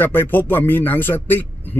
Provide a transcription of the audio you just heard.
จะไปพบว่ามีหนังสติ๊ก